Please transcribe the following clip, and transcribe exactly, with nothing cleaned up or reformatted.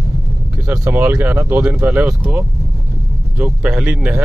कि सर संभाल के आना। दो दिन पहले उसको जो पहली नहर।